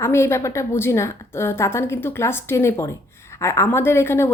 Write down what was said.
আমি এই ব্যাপারটা বুঝি না। তাতান কিন্তু ক্লাস 10-এ পড়ে, আর আমাদের এখানে।